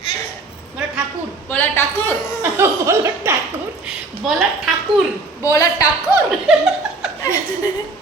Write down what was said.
বলো ঠাকুর। বলো ঠাকুর। বলো ঠাকুর, বলো ঠাকুর। বলো ঠাকুর।